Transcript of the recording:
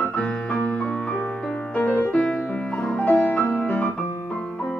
(no speech)